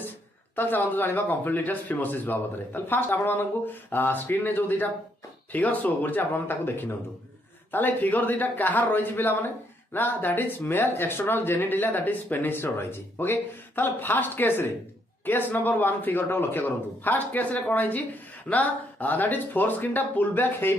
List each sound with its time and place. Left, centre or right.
0.6 s speech: left